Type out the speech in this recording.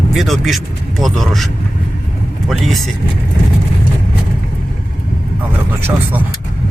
Відео більш подорож по лісі, але одночасно.